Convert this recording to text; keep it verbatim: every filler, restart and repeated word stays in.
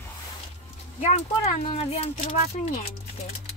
Già ancora non abbiamo trovato niente.